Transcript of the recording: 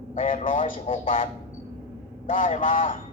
816 บาท ได้มา